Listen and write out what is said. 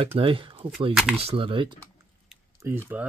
Now, hopefully you get these slid out. These bad.